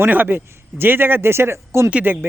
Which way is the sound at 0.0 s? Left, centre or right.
Right.